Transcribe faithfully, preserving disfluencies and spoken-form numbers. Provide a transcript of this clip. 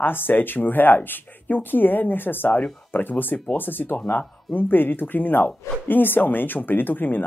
a sete mil reais. E o que é necessário para que você possa se tornar um perito criminal? Inicialmente, um perito criminal